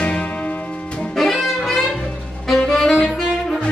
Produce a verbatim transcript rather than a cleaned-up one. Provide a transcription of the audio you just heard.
(no speech)